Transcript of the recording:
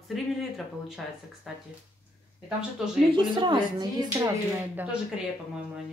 3 миллилитра получается, кстати. И там же тоже Ну, есть разные, да. Тоже Корея, по-моему, они.